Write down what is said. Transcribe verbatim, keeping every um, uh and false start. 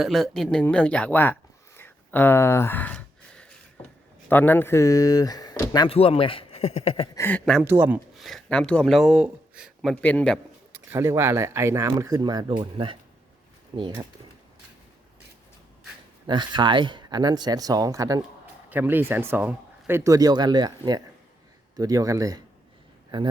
เลอะๆนิดนึงเนื่องจากว่า เอ่อ ตอนนั้นคือน้ำท่วมไง น้ำท่วม น้ำท่วมแล้วมันเป็นแบบเขาเรียกว่าอะไรไอ้น้ำมันขึ้นมาโดนนะ นี่ครับ นะขายอันนั้นแสนสองคันนั้นแคมรี่แสนสองเฮ้ยตัวเดียวกันเลยอะเนี่ย ตัวเดียวกันเลย